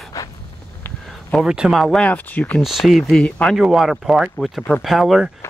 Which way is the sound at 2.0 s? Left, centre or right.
Left.